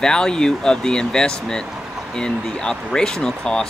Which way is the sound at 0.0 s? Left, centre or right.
Centre.